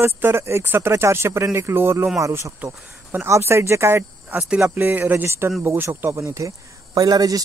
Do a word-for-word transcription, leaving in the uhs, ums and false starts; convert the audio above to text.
तर एक सतरा चारशेपर्यंत एक लोअर लो मारू शकतो. पण अप साईड जे काय असतील आपले रजिस्टन्स बघू शकतो आपण इथे. पहिला रजिस्टर.